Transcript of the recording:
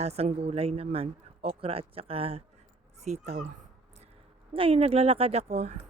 Lasang gulay naman, okra at saka sitaw. Ngayon naglalakad ako.